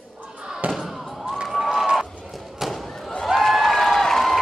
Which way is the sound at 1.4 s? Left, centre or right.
Centre.